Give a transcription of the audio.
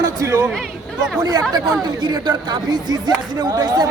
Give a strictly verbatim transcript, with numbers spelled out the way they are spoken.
ছিল, তখনই একটা কন্টেন্ট ক্রিয়েটর কাফি জিজি হাসিনা উঠাইছে।